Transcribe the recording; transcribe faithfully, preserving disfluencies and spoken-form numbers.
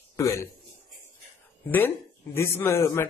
twelve. Then this matrix.